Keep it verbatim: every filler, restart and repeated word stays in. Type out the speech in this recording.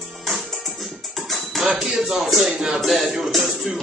My kids all say now, Dad, you're just too.